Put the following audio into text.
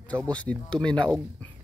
Sa ubos didto mi naog.